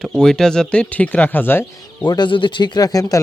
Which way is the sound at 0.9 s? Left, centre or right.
Left.